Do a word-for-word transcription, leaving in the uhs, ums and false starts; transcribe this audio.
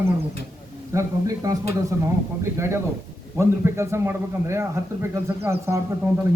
ಮಾಡ್ಬೇಕು sir. Public transport sir, ನಾವು public ಗಾಡಿ ಅದಾವು. ಒಂದು ರೂಪಾಯಿ ಕೆಲಸ ಮಾಡ್ಬೇಕಂದ್ರೆ ಹತ್ತು ರೂಪಾಯಿ ಕೆಲಸಕ್ಕೆ ಹತ್ತು ಸಾವಿರ ರೂಪಾಯಿ ತೊಗೊಂತಾರೆ.